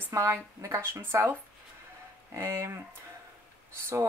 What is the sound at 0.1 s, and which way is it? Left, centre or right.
Speech, right.